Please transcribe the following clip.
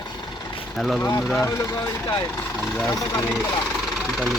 Hello বন্ধুরা, আমরা আজকে।